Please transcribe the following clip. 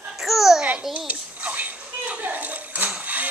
Goody.